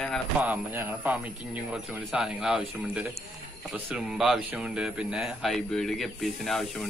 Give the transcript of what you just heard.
ഞങ്ങളുടെ ഫാമിക്ക് ഇനിയും കുറച്ചും കൂടി സാധനങ്ങൾ ആവശ്യമുണ്ട്. അപ്പൊ ശ്രിമ്പ് ആവശ്യമുണ്ട്, പിന്നെ ഹൈബ്രിഡ് ഗപ്പീസിന് ആവശ്യമുണ്ട്.